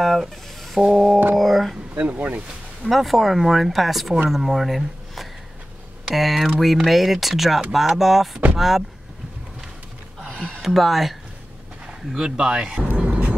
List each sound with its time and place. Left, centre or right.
0.0 s a sound: centre
0.7 s speech: centre
2.0 s speech: right
2.8 s speech: centre
10.3 s a sound: centre
10.6 s speech: centre
11.8 s speech: centre
12.9 s vehicle: right